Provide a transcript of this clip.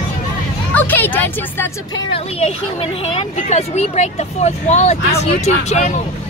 Okay, dentist, that's apparently a human hand because we break the fourth wall at this YouTube channel.